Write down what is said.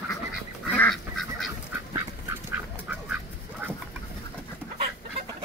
(no speech)